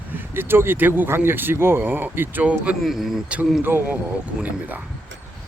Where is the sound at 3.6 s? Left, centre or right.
Right.